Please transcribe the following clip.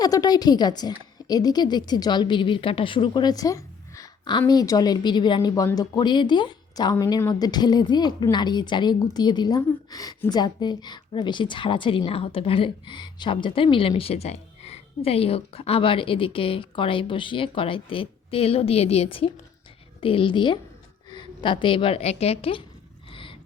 এতটাই ঠিক আছে। এদিকে দেখছি জল বিড়বিড় কাটা শুরু করেছে। আমি জলের বিড়বিড়ানি বন্ধ করিয়ে দিয়ে চাউমিনের মধ্যে ঢেলে দিয়ে একটু নাড়িয়ে চাড়িয়ে গুতিয়ে দিলাম, যাতে ওরা বেশি ছাড়াছাড়ি না হতে পারে, সব যাতে মিলেমিশে যায়। যাই হোক, আবার এদিকে কড়াই বসিয়ে কড়াইতে তেলও দিয়ে দিয়েছি। তেল দিয়ে তাতে এবার একে একে।